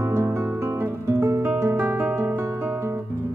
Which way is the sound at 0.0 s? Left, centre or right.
Right.